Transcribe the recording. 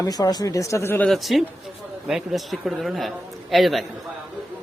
আমি সরাসরি ড্রেসটাতে চলে যাচ্ছি। ভাই, একটু ড্রেস ঠিক করে ধরুন। হ্যাঁ, এই যে দেখেন।